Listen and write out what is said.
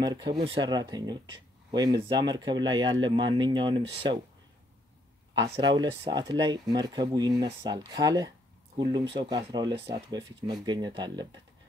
የመርከቡን ሰራተኞች ወይም እዛ መርከብ ላይ ያለ ማንኛውንም ሰው 12 ሰዓት ላይ መርከቡ ይነሳል ካለ ሁሉም ሰው ከ12 ሰዓት በፊት መገኘት አለበት።